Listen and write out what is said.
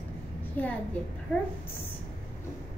Here are the parts.